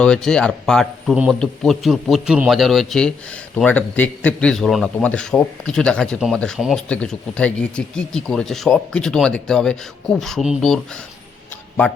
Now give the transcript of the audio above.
হয়েছে। আর পার্ট 2-র মধ্যে প্রচুর প্রচুর মজা রয়েছে। তোমরা এটা দেখতে প্লিজ হলো না, তোমাদের সব কিছু দেখাচ্ছে, তোমাদের সমস্ত কিছু কোথায় গিয়েছে, কি কি করেছে, সব কিছু তোমরা দেখতে পাবে। খুব সুন্দর পার্ট।